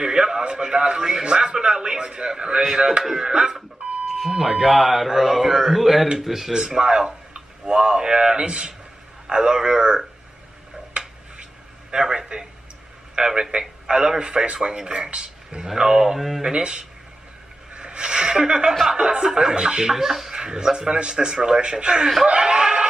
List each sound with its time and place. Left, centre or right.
0.0 s speech: right
3.0 s speech: centre
3.3 s speech: right
4.3 s a man's voice: centre
6.5 s speech: right
10.9 s a sound: right
11.9 s speech: right
14.4 s speech: right
14.7 s speech: right
15.1 s a sound: right
15.6 s speech: centre
16.4 s speech: right
22.3 s snicker: right